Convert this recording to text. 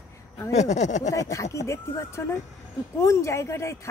আমি কোথায় থাকি দেখতে পাচ্ছ না, কোন জায়গাটায়।